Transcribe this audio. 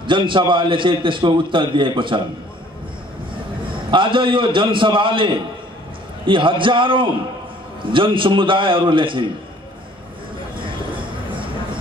जनसभाले चाहिँ त्यसको उत्तर दिएको छ। आज यो जनसभाले यी हजारौं जनसमुदायहरूले चाहिँ।